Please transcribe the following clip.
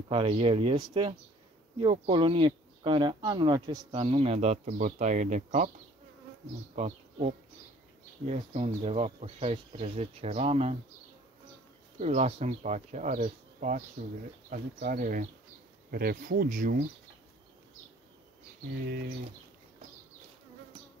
Care el este. E o colonie care anul acesta nu mi-a dat bătaie de cap. 4, 8, este undeva pe 16 rame. Îl las în pace, are spațiu, adică are refugiu și